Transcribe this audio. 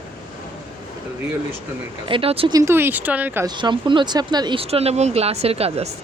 Real স্টোনের কাজ। এটা হচ্ছে কিন্তু স্টোনের কাজ, সম্পূর্ণ হচ্ছে আপনার স্টোন এবং গ্লাসের কাজ আছে।